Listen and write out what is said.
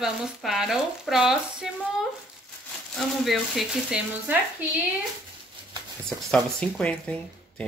Vamos para o próximo. Vamos ver o que que temos aqui. Essa custava 50, hein? Tem